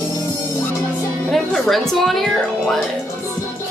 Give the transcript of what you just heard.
I didn't put rental on here? What?